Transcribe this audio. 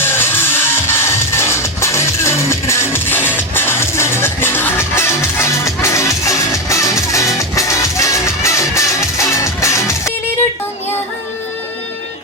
(no speech)